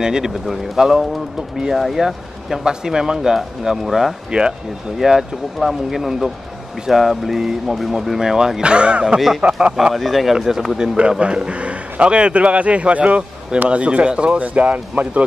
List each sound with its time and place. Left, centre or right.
0.0 s speech: centre
4.3 s speech: centre
4.9 s a man's voice: centre; by 9.8 s right
9.9 s speech: centre
11.0 s a man's voice: right